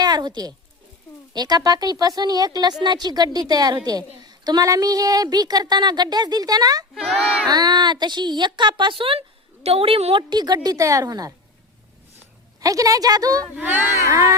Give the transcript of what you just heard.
तयार होते. एका पाकळीपासून एक लसणाची गड्डी तयार होते. तुम्हाला मी हे बी करताना गड्ड्याच दिलत्या ना? हा, तशी एकापासून तेवढी मोठी गड्डी तयार होणार है की नाही जादू? हा.